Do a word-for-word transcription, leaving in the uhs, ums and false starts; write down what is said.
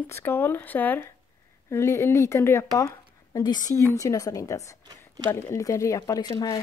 Skal så här. En, li en liten repa. Men det syns ju nästan inte ens. Det är bara en liten repa liksom här.